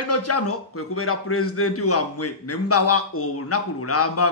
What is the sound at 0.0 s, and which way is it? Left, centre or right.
A man's voice, left.